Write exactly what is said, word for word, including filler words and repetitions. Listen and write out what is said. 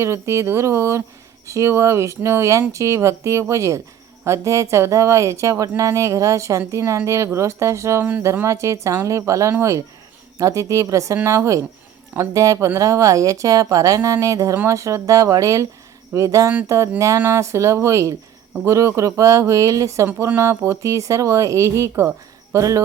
वृत्ती दूर होऊन शिव व विष्णू यांची भक्ती उपजेल. अध्याय चौदावा. याच्या पठणाने घरात शांती नांदेल, गृहस्थाश्रम धर्माचे चांगले पालन होईल, अतिथी प्रसन्न होईल. अध्याय पंधरावा. याच्या पारायणाने धर्मश्रद्धा वाढेल, वेदांत ज्ञान सुलभ होईल, गुरुकृपा होईल. संपूर्ण पोथी सर्व ऐहिक परलोक.